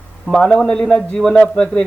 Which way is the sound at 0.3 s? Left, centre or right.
Centre.